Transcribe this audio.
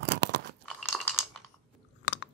(no speech)